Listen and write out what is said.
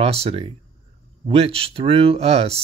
Which through us